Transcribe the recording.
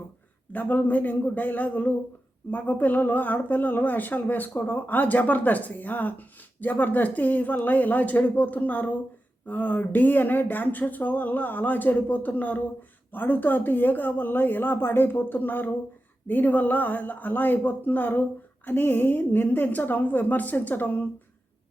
Double meaning డైలాగులు, మగపిల్లలు ఆడపిల్లలు వేషాలు వేసుకోవడం, ఆ జబర్దస్తి వల్ల ఇలా చెడిపోతున్నారు, డి అనే డ్యాన్స్ షో వల్ల అలా చెడిపోతున్నారు, పాడుతా తీయగా వల్ల ఇలా పాడైపోతున్నారు, దీనివల్ల అలా అయిపోతున్నారు అని నిందించడం, విమర్శించడం.